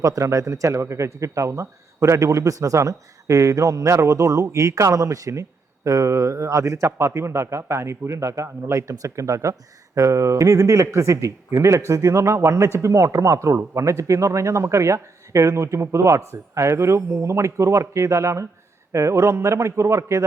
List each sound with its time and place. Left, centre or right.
0.0 s speech: right